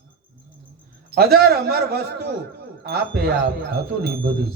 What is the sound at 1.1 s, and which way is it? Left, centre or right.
A man's voice, right.